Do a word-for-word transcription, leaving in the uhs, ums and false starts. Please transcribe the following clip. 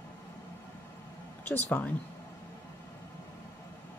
which is fine.